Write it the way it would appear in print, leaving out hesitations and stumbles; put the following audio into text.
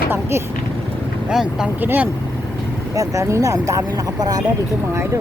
Tangki. Yan, tangki na yan. Yan, kanina, ang daming nakaparada dito mga idol.